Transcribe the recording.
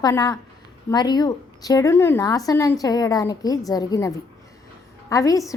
మరియు చెడును నాశనం చేయడానికి జరిగినవి. అవి.